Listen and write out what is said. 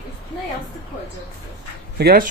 Üstüne yastık koyacaksın. Gerçi.